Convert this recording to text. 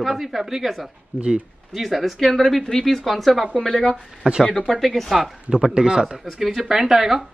Fabric है sir. जी। जी sir, इसके अंदर भी 3 पीस कॉन्सेप्ट आपको मिलेगा। अच्छा। ये दुपट्टे के साथ। दुपट्टे के साथ। सर, इसके नीचे पैंट आएगा।